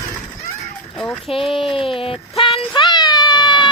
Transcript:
โอเค แทนแท